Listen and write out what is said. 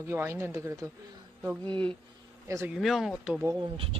여기 와 있는데 그래도 여기에서 유명한 것도 먹어보면 좋지.